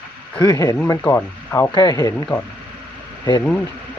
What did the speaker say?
คือเห็นมันก่อน เอาแค่เห็นก่อน เห็น